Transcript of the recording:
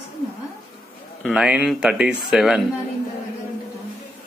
9:37.